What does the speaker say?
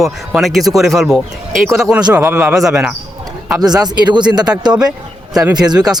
অনেক কিছু করে ফেলবো, এই কথা কোনো সময় ভাবা যাবে না। আপনার জাস্ট এটুকু চিন্তা থাকতে হবে যে আমি ফেসবুক কাজ।